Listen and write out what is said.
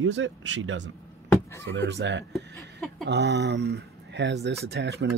Use it. She doesn't. So there's that. Has this attachment.